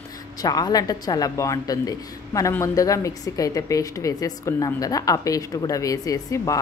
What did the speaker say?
చాలా అంటే చాలా బాగుంటుంది. మనం ముందుగా మిక్సీకి అయితే పేస్ట్ వేసేసుకున్నాం కదా, ఆ పేస్ట్ కూడా వేసేసి బాగా.